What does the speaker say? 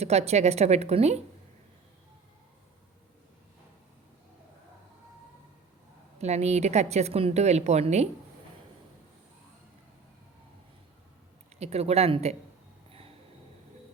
ఖర్చు ఎగస్ట్రా పెట్టుకుని ఇలా నీట్గా కట్ చేసుకుంటూ వెళ్ళిపోండి. ఇక్కడ కూడా అంతే.